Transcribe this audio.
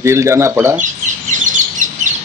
Jail जाना पड़ा।